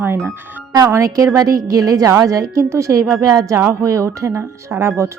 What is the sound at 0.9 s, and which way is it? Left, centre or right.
Speech, right.